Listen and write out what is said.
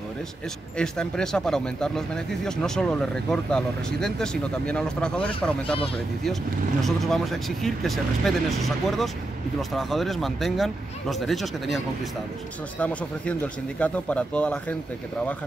Es esta empresa, para aumentar los beneficios, no solo le recorta a los residentes, sino también a los trabajadores para aumentar los beneficios. Y nosotros vamos a exigir que se respeten esos acuerdos y que los trabajadores mantengan los derechos que tenían conquistados. Eso estamos ofreciendo el sindicato para toda la gente que trabaja.